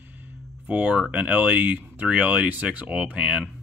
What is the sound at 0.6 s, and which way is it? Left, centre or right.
Speech, right.